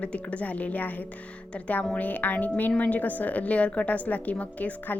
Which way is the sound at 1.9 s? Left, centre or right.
Left.